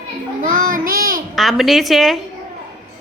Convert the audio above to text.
મને. આમને છે.